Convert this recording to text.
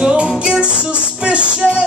Don't get suspicious.